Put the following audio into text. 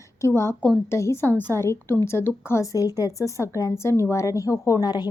किंवा कोणतंही सांसारिक तुमचं दुःख असेल त्याचं सगळ्यांचं निवारण हे होणार आहे.